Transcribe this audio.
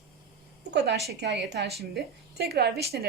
Bu kadar şeker yeter şimdi. Tekrar vişneleri